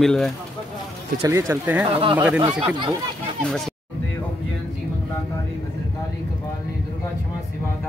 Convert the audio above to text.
मिल रहा है। तो चलिए चलते हैं मगध यूनिवर्सिटी। ओम जयंती मंगला काली भद्रकाली कपालिनी दुर्गा क्षमा शिवा।